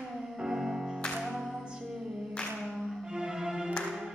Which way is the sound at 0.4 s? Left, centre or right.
Centre.